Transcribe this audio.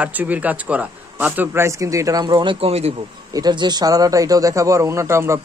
কারচুপির কাজ করা। মাত্র প্রাইস কিন্তু এটার আমরা অনেক কমই দিব। এটার যে সারারাটা এটাও দেখাবো, আর ওনাটা আমরা।